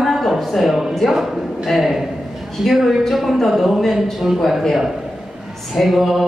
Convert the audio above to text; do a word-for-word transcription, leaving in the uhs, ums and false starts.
하나도 없어요. 그죠? 네. 기교를 조금 더 넣으면 좋을 것 같아요. 세월.